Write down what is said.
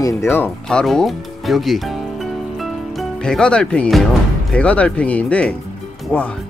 인데요. 바로 여기 베가달팽이에요. 베가달팽이인데 와,